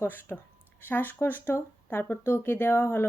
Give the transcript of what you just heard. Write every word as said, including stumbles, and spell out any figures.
কষ্ট, শ্বাসকষ্ট। তারপর তো ওকে দেওয়া হলো।